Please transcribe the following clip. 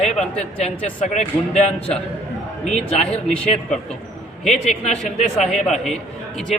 आणि त्यांचे सगळे गुंड्यांचा मी जाहीर निषेध करतो. हेच एकनाथ शिंदे साहेब आहे की जे.